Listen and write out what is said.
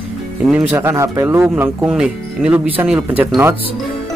Ini misalkan HP lu melengkung nih, ini lu bisa nih lu pencet notch.